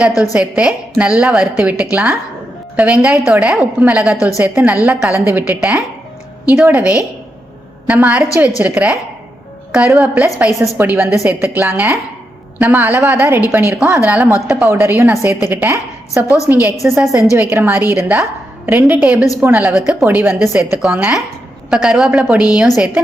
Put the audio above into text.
மிளகாத்தூள் சேர்த்து நல்லா வறுத்து விட்டுக்கலாம். இப்போ வெங்காயத்தோட உப்பு மிளகாத்தூள் சேர்த்து நல்லா கலந்து விட்டுட்டேன். இதோடவே நம்ம அரைச்சி வச்சிருக்கிற கருவேப்பிலை ஸ்பைசஸ் பொடி வந்து சேர்த்துக்கலாங்க. நம்ம அளவாக தான் ரெடி பண்ணியிருக்கோம், அதனால் மொத்த பவுடரையும் நான் சேர்த்துக்கிட்டேன். சப்போஸ் நீங்கள் எக்ஸஸாக செஞ்சு வைக்கிற மாதிரி இருந்தால் 2 டேபிள் ஸ்பூன் அளவுக்கு பொடி வந்து சேர்த்துக்கோங்க. இப்போ கருவேப்பிலை பொடியையும் சேர்த்து